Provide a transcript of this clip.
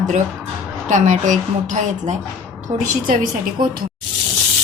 अद्रक, टमॅटो एक मोठा घेतला आहे, थोडीशी चवीसाठी कोथिंबीर.